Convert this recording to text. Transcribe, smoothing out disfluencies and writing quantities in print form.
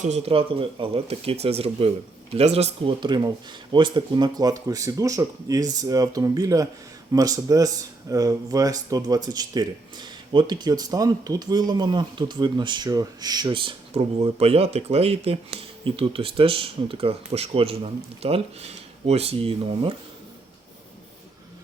Затратили, але таки це зробили. Для зразку отримав ось таку накладку сідушок із автомобіля Mercedes V124. От такий от стан, тут виламано, тут видно, що щось пробували паяти, клеїти. І тут ось теж, ну, така пошкоджена деталь. Ось її номер.